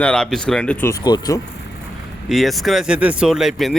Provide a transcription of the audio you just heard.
ఆఫీస్కి రండి, చూసుకోవచ్చు. ఈ ఎస్ క్రాస్ అయితే సోల్డ్ అయిపోయింది.